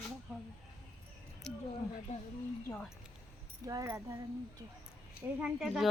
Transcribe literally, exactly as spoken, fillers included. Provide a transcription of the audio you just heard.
হবে। জয় রাধারানী জয়, জয় রাধারানী জয়। এইখানটা।